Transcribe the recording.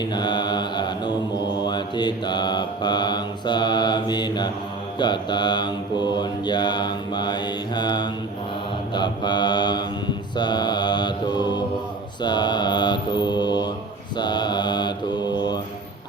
Anumoditabbaṃ, sāminā kataṃ puññaṃ mayhaṃ dātabbaṃ. Sādhu, sādhu, sādhu.